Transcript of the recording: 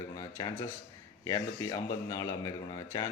Chances, 254 அமைகிறதுக்குண்டான chance.